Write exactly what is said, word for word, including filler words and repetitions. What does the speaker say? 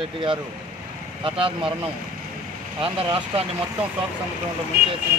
రెడ్డి గారు హఠాత్ మరణం ఆంధ్ర రాష్ట్రాన్ని మొత్తం శోక సముద్రంలో ముంచేసింది.